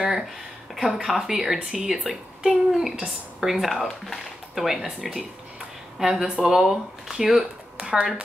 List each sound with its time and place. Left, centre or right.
0.7 s a woman's voice: centre
7.7 s speech: centre